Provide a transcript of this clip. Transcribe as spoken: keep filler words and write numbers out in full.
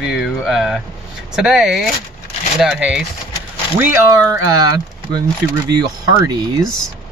Review uh, today, without haste, we are uh, going to review Hardee's.